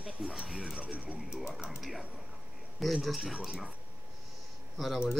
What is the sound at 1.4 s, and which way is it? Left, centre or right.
Speech, centre.